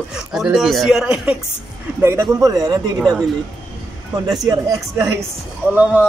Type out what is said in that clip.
Honda Ada lagi ya? CRX. Nah, kita kumpul ya, nanti kita pilih. Honda CRX guys. Alamak.